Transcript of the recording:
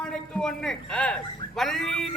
ஒண்ணு. வள்ளி.